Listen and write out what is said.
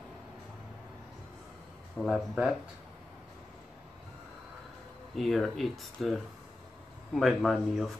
Lap bed. Here it's the made by me, of